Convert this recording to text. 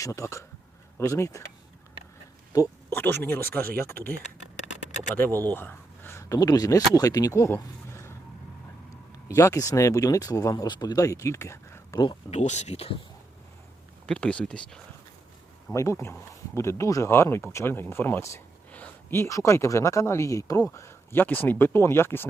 Так. Розумієте? То хто ж мені розкаже, як туди попаде волога? Тому, друзі, не слухайте нікого. Якісне будівництво вам розповідає тільки про досвід. Підписуйтесь. В майбутньому буде дуже гарної повчальної інформації. І шукайте вже на каналі є й про якісний бетон, якісний.